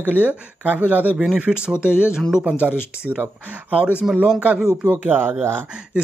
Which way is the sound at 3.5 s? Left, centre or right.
Right.